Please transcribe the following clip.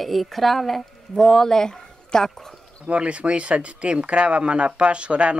I krave, vole, tako. Morali smo i sad tim kravama na pašu rano.